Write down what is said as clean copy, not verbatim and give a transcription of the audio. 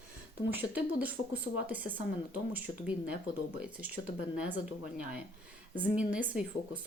Тому що ти будеш фокусуватися саме на тому, що тобі не подобається, що тебе не задовольняє. Зміни свій фокус.